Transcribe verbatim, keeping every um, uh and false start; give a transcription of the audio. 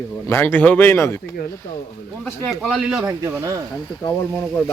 ভাঙতে হবেই না। পঞ্চাশ টাকা কলা নিলেও ভাঙতে হবে না। আমি তো কাবল মনে কর।